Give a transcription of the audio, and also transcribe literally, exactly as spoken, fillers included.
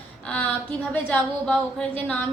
কীভাবে যাব বা ওখানে যে নাম।